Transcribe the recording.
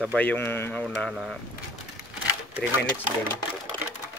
Sabay yung una na 3 minutes din.